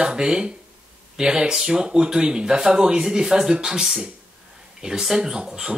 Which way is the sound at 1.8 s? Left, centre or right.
Right.